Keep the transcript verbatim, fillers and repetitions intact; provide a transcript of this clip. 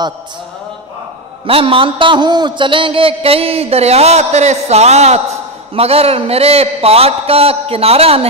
मैं मानता हूँ चलेंगे कई दरिया तेरे साथ, मगर मेरे पाट का किनारा नहीं।